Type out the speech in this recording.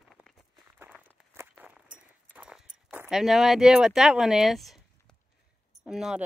I have no idea what that one is. I'm not